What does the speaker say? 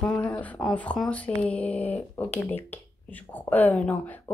En France et au Québec, je crois. Non.